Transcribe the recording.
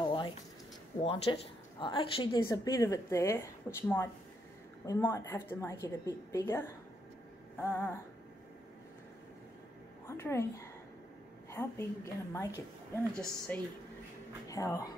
I want it. Actually, there's a bit of it there, which we might have to make it a bit bigger. Wondering how big we're going to make it. We're going to just see how.